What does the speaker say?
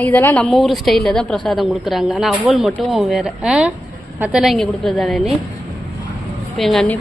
இதெல்லாம் நம்ம ஊர் ஸ்டைலில் தான் பிரசாதம் கொடுக்குறாங்க. ஆனால் அவல் மட்டும் வேறு. மற்றெல்லாம் இங்கே கொடுக்குறது தானே. நீ இப்போ எங்கள் அண்ணி.